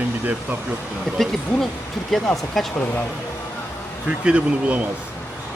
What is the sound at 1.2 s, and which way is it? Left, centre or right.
Speech, centre.